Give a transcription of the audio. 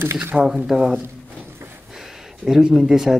Үзэгч та бүхэнтэйгээ эрүүл мэндийн сайд.